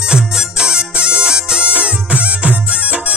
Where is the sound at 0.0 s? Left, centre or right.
Centre.